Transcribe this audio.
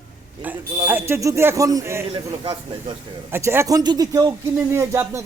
Engine খোলা। আচ্ছা, যদি এখন ইঞ্জিনে কোনো কাজ নাই 10 টাকা। আচ্ছা, এখন যদি কেউ কিনে নিয়ে যায় আপনার।